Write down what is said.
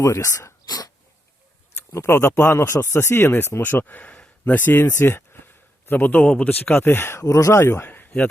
Виріс. Ну, правда, погано, що це сіянець, тому що на сіянці треба довго буде чекати урожаю. Я